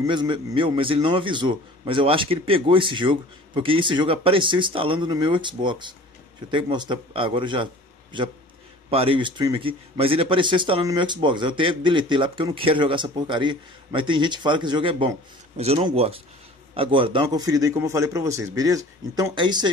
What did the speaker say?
Mesmo meu, mas ele não avisou. Mas eu acho que ele pegou esse jogo, porque esse jogo apareceu instalando no meu Xbox. Deixa eu até mostrar, agora eu já parei o stream aqui, mas ele apareceu instalando no meu Xbox. Eu até deletei lá porque eu não quero jogar essa porcaria, mas tem gente que fala que esse jogo é bom, mas eu não gosto. Agora, dá uma conferida aí como eu falei pra vocês, beleza? Então é isso aí.